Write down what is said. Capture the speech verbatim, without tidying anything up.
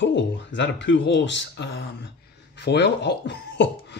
Oh, is that a Pujols um, foil? Oh,